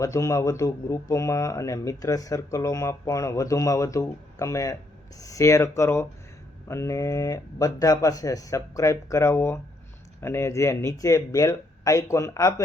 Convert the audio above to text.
વધુમાં વધુ ગ્રુપોમાં અને મિત્ર સર્કલોમાં પણ વધુમાં વધુ તમે શેર કરો અને બધા પાસે સબસ્ક્રાઈબ કરાવો અને જે નીચે બેલ આઇકોન આપે.